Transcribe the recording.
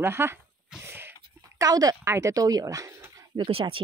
了哈，高的、矮的都有了，这个下去。